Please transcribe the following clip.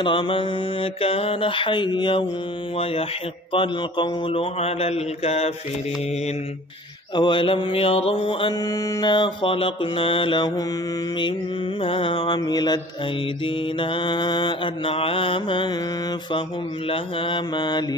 من كان حيا ويحق القول على الكافرين. أولم يروا أنا خلقنا لهم مما عملت أيدينا أنعاما فهم لها مالكون.